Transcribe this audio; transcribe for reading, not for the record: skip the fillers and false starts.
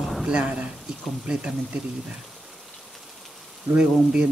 Clara y completamente viva. Luego un viento.